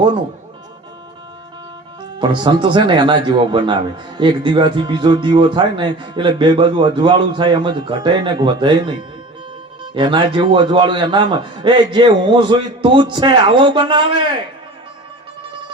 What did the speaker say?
હોનું. પણ સંત છે ને એના જેવો બનાવે. એક દીવાથી બીજો દીવો થાય ને એટલે બે બાજુ અજવાળું થાય, એમ જ ઘટે ને વધે નહીં. એના જેવું અજવાળું એનામાં, એ જે હું છું એ તું જ છે, આવો બનાવે.